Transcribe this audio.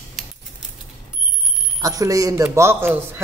Actually, in the box